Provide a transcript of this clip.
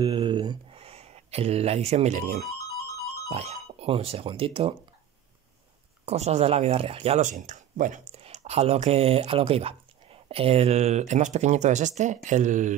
La edición Millennium. Vaya, un segundito. Cosas de la vida real, ya lo siento. Bueno, a lo que iba. El más pequeñito es este, el